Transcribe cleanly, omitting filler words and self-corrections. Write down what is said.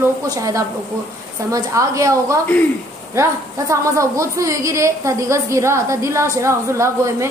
लोगों को शायद आप लोग को समझ आ गया होगा ར། ད་ཚང་མ་ས་མགོ་ཚོས་ཡོད་ཀྱི་རེད། ད་འདི་ག་ཟིག་ར། ད་འདི་ལ་ཞེ་དྲག་ང་ཚོ་ལབ་དགོས་ཡོད་མེད།